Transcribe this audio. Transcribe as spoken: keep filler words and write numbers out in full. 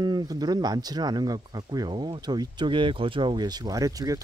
분들은 많지는 않은 것 같고요. 저 위쪽에 거주하고 계시고 아래쪽에.